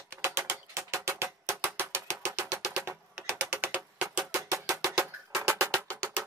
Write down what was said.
(no speech)